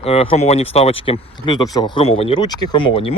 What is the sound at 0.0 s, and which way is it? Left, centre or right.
Speech, centre.